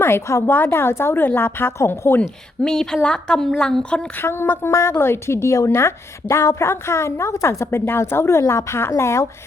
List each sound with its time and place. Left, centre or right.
0.0 s a woman's voice: left
0.4 s speech: left
2.6 s a woman's voice: centre
4.2 s a woman's voice: left